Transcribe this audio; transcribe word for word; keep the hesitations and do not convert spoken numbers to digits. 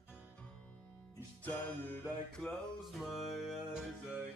Each time that I close my eyes, I